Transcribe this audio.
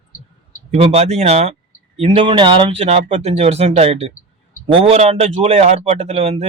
இப்போ பார்த்தீங்கன்னா இந்து முன்னணி ஆரம்பித்து 45 வருஷம் ஆகிட்டு ஒவ்வொரு ஆண்டும் ஜூலை ஆர்ப்பாட்டத்தில் வந்து.